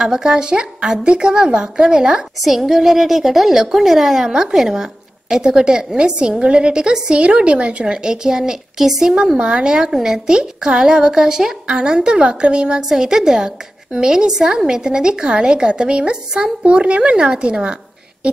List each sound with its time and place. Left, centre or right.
0.0 s a woman's voice: centre
2.4 s a woman's voice: centre
9.4 s a woman's voice: right
9.8 s a woman's voice: centre
12.8 s a woman's voice: centre
18.2 s a sound: right